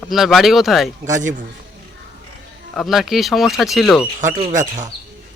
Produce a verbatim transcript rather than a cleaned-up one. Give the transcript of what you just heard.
আপনার বাড়ি কোথায়? গাজীপুর। আপনার কি সমস্যা ছিল? হাঁটুর ব্যথা।